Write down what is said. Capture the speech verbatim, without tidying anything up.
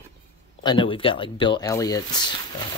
I know we've got like Bill Elliott's, uh,